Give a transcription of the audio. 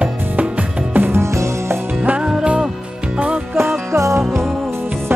Haro o kokousai.